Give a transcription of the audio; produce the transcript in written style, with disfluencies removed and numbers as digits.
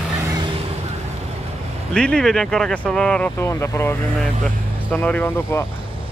Lì li vedi ancora che sono alla rotonda probabilmente. Stanno arrivando qua.